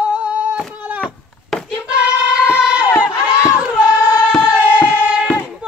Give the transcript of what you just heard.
Mala.